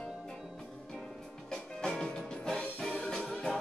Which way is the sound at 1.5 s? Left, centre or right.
Centre.